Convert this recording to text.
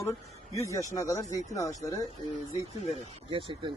Olur. 100 yaşına kadar zeytin ağaçları zeytin verir. Gerçekten.